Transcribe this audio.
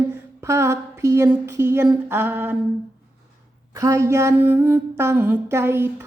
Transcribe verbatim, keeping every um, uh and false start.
ภาคเพียรเขียนอ่าน ขยันตั้งใจ